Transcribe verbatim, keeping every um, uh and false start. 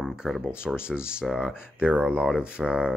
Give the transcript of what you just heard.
Credible sources. Uh, there are a lot of uh,